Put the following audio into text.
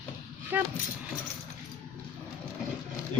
Come.